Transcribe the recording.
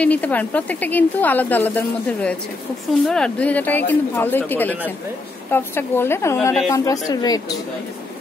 নিতে পারেন, প্রত্যেকটা কিন্তু আলাদা আলাদার মধ্যে রয়েছে, খুব সুন্দর। আর 2000 টাকায় কিন্তু ভালো একটি কালেকশন। টপসটা গোল্ডেন আর ওনাটা কন্ট্রাস্টের রেড।